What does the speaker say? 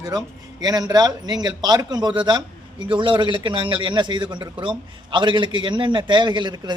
ஏனென்றால் நீங்கள் பார்க்கும்போது தான் இங்கு உள்ளவர்களுக்கு நாங்கள் என்ன செய்து கொண்டிருக்கிறோம், அவர்களுக்கு என்னென்ன தேவைகள் இருக்கிறது.